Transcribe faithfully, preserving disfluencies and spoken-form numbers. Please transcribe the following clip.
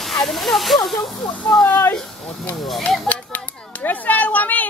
I don't know close your foot, boy. How much money you have? You sell what me?